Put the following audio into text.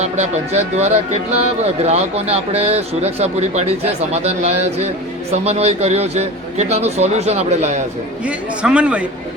આપણે આ પંચાયત દ્વારા કેટલા ગ્રાહકોને આપણે સુરક્ષા પૂરી પાડી છે, સમાધાન લાયા છે, સમન્વય કર્યો છે, કેટલાનું સોલ્યુશન આપણે લાયા છે? એ સમન્વય.